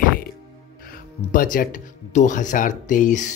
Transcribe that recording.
हैं। बजट 2023।